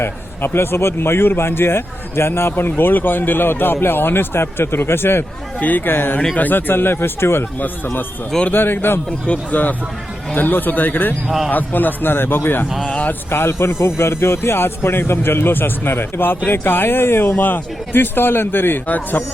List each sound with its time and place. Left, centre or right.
0.0 s a man's voice: left
5.5 s a man's voice: left
8.5 s a man's voice: left
9.0 s speech: left
11.3 s speech: centre
11.5 s a man's voice: left
12.6 s speech: centre
13.1 s a man's voice: left
18.9 s speech: left